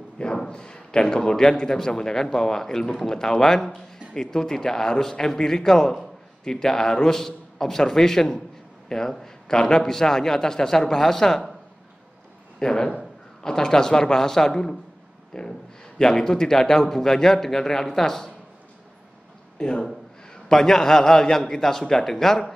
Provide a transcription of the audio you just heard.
Ya. Dan kemudian kita bisa mengatakan bahwa ilmu pengetahuan itu tidak harus empirical, tidak harus observation, ya, karena bisa hanya atas dasar bahasa, ya kan? Atas dasar bahasa dulu, ya. Yang itu tidak ada hubungannya dengan realitas. Ya. Banyak hal-hal yang kita sudah dengar